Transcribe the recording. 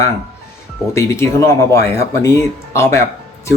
บ้าง ปกติไปกินข้างนอกมาบ่อยครับ วันนี้เอาแบบ